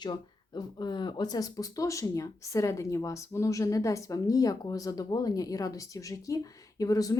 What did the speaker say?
Що оце спустошення всередині вас, воно вже не дасть вам ніякого задоволення і радості в житті, і ви розумієте,